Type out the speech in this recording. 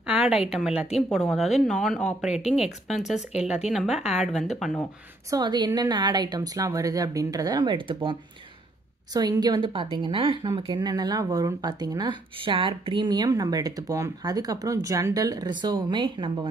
Add item எல்லாத்தையும் போடுவோம். அதாவது நான் ஆப்ரேட்டிங் எக்ஸ்பென்சஸ் எல்லாத்தையும் நம்ம ஆட் வந்து பண்ணுவோம். ஸோ அது என்னென்ன ஆட் ஐட்டம்ஸ்லாம் வருது அப்படின்றத நம்ம எடுத்துப்போம். ஸோ இங்கே வந்து பார்த்திங்கன்னா நமக்கு என்னென்னலாம் வரும்னு பார்த்தீங்கன்னா ஷேர் ப்ரீமியம் நம்ம எடுத்துப்போம். அதுக்கப்புறம் ஜென்ரல் ரிசர்வுமே நம்ம.